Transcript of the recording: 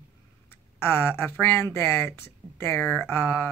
A friend that their